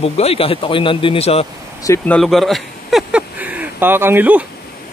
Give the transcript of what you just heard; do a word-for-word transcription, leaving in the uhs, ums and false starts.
Bugay, kahit ako'y nandun sa safe na lugar. Kakangilo.